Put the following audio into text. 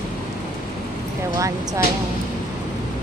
嘅灣仔。